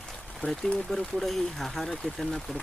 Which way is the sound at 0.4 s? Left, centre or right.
Left.